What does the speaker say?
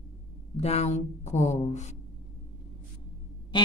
Down curve.